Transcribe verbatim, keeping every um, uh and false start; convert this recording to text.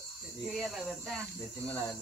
Que diga la verdad. Decime la verdad.